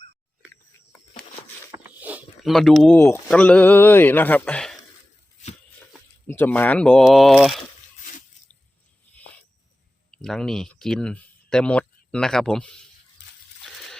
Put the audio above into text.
มาดูกันเลยนะครับ มันจะหมานบอ นังนี่กินแต่หมดนะครับผม